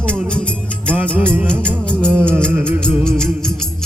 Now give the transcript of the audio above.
বাঁধো না মালার ডোর।